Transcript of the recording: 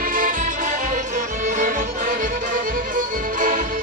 (no speech)